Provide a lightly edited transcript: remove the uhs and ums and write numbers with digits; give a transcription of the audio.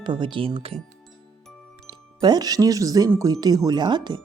Поведінки. Перш ніж взимку йти гуляти,